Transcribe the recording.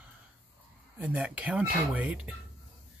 And that counterweight.